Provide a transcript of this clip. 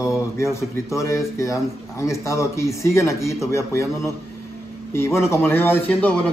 Los viejos suscriptores que han estado aquí, siguen aquí todavía apoyándonos. Y bueno, como les iba diciendo, bueno,